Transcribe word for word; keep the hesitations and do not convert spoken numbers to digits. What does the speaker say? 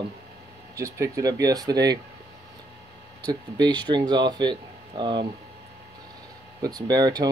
Just picked it up yesterday. Took the bass strings off it. Um, put some baritone.